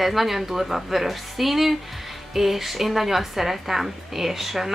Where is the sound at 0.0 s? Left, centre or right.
Centre.